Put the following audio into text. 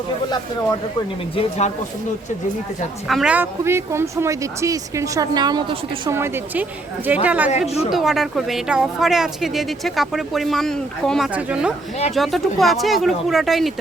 বললে আপনারা অর্ডার করে নেবেন, যে যার পছন্দ হচ্ছে, যে নিতে চাচ্ছে। আমরা খুবই কম সময় দিচ্ছি, স্ক্রিনশট নেওয়ার মতো শুধু সময় দিচ্ছি। যেটা লাগবে দ্রুত অর্ডার করবেন। এটা অফারে আজকে দিয়ে দিচ্ছে, কাপড়ের পরিমাণ কম আছে জন্য যতটুকু আছে এগুলো পুরোটাই নিতে।